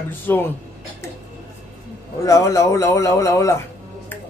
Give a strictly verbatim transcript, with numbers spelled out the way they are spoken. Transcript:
Biso. Hola, hola, hola, hola, hola, hola.